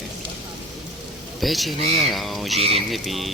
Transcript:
ဘယ်ချိန်နဲ့ရအောင်ရေတွေနစ်ပြီး။